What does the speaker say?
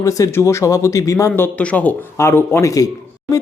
কংগ্রেসের যুব সভাপতি বিমান দত্ত সহ আরও অনেকেই।